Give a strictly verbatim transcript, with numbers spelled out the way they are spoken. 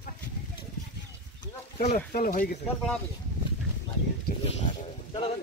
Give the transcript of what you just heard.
चलो चलो हो गए।